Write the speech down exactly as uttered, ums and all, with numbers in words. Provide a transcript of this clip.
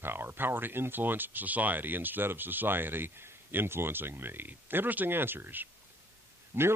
Power, power to influence society instead of society influencing me. Interesting answers. Nearly